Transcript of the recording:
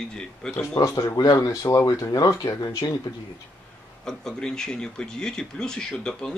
Идеи. Поэтому то есть просто регулярные силовые тренировки, ограничения по диете. Ограничения по диете, плюс еще дополнительно.